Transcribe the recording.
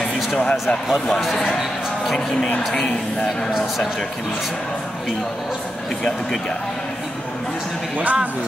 He still has that bloodlust in him. Can he maintain that moral center? Can he be the good guy?